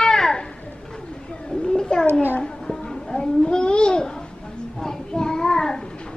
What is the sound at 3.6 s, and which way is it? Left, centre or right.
Babbling, left.